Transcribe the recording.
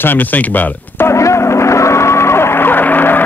Time to think about it.